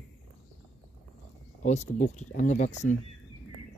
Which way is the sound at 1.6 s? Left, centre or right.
Left.